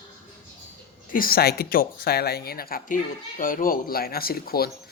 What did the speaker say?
ที่ใส่กระจกใส่อะไรอย่างเงี้ยนะครับ ที่อุดรอยรั่วอุดไหลนะซิลิโคน